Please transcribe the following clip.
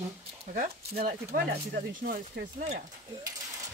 Aga? Nē, lai tik vaļā, citādi viņš noliks kries lejā.